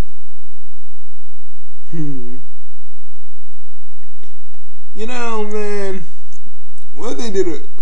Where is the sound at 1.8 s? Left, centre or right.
Centre.